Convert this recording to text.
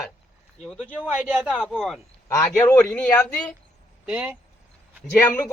એવું તો કેવું આઈડિયા હતા આપણ? આગળ ઓરી નહીં આવતી. તે? જેમનું.